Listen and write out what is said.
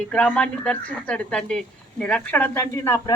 గ్రామాన్ని దర్శించండి తండ్రి. నీ రక్షణ తండ్రి నా.